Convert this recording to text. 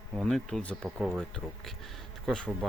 Вони тут запаковують трубки. Також ви